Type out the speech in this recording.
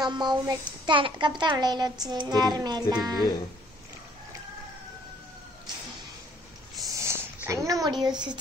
அம்மாவும் கப்பத்தான்லையில் வச்சு நேரமே இல்லை. தெரியலையே. கண்ணு மூடி யோசிச்சு.